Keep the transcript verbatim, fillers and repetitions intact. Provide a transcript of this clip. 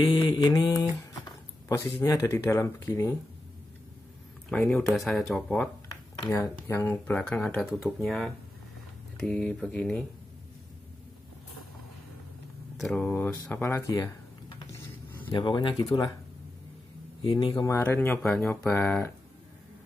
Ini posisinya ada di dalam begini. Nah, ini udah saya copot. Ini yang belakang ada tutupnya. Jadi begini. Terus apa lagi ya? Ya pokoknya gitulah. Ini kemarin nyoba-nyoba.